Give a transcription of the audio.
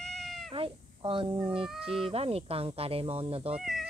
はい、こんにちは。みかんかレモンのどっち？